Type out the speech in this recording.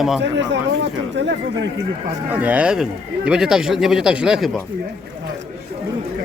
Ma. Nie zawoła, to telefon w ręki wypadł. Nie wiem. Nie będzie tak źle, nie będzie tak źle chyba.